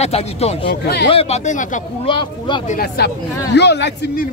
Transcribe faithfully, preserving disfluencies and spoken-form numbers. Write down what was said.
Kati ya litonge oyo babengaka couloir couloir de la sape, yo olati nini?